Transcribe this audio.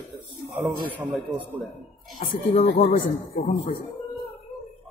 ভালোভাবে সামলাইতো স্কুলে। আজকে কিভাবে খবর পাইছেন, কখন পাইছেন?